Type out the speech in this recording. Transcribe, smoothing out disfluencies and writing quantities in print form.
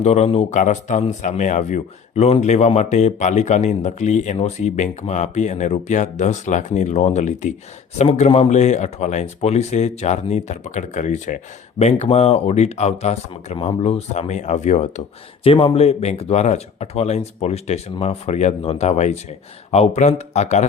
આંદોલનનું કારસ્તાન સામે આવ્યું. લોન લેવા માટે પાલિકાની નકલી એનઓસી બેંકમાં આપી અને રૂપિયા 10 લાખની લોન લીધી. સમગ્ર મામલે અઠવા લાઇન્સ પોલીસે ચારની ધરપકડ કરી છે. બેંકમાં ઓડિટ આવતા સમગ્ર મામલો સામે આવ્યો હતો, જે મામલે બેંક દ્વારા જ અઠવા લાઇન્સ પોલીસ સ્ટેશનમાં ફરિયાદ નોંધાવાઈ છે. આ ઉપરાંત આ.